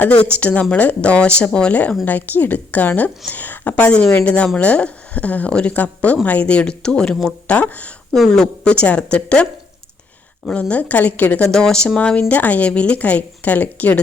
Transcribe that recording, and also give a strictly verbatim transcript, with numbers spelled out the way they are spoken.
അത് വെച്ചിട്ട് നമ്മൾ ദോശ പോലെ ഉണ്ടാക്കി എടുക്കുകയാണ്. അപ്പോൾ അതിന് വേണ്ടി നമ്മൾ ഒരു കപ്പ് മൈദ എടുത്തു, ഒരു മുട്ട, നുള്ളുപ്പ് ചേർത്തിട്ട് നമ്മളൊന്ന് കലക്കിയെടുക്കുക. ദോശമാവിന്റെ അയവിൽ കൈ കലക്കിയെടുക്കുക.